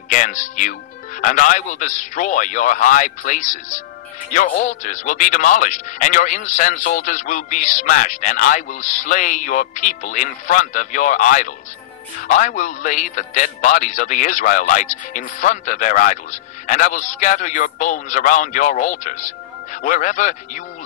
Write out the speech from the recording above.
Against you, and I will destroy your high places. Your altars will be demolished, and your incense altars will be smashed, and I will slay your people in front of your idols. I will lay the dead bodies of the Israelites in front of their idols, and I will scatter your bones around your altars. Wherever you